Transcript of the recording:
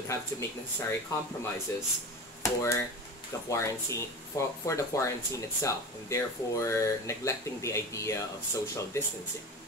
Have to make necessary compromises for the quarantine itself, and therefore neglecting the idea of social distancing.